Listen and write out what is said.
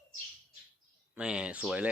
แม่สวยเลย